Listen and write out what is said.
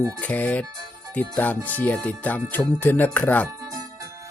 แคสติดตามเชียร์ติดตามชมเถอะนะครับ